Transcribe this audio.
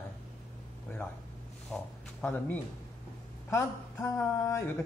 回来，哦，他的命，他有一个。